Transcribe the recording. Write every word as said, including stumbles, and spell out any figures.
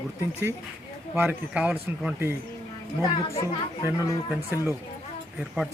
గుర్తించి వారికి కావలసినటువంటి నోట్బుక్స్, పెన్నులు, పెన్సిళ్ళు ఏర్పాటు.